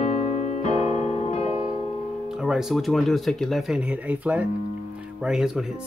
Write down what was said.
All right, so what you want to do is take your left hand and hit A flat. Right hand's going to hit